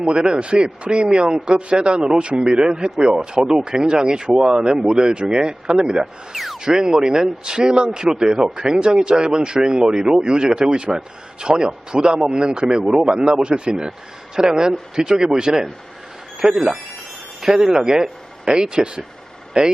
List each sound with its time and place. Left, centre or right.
0.1 s speech: right
6.3 s speech: centre
6.6 s a man's voice: centre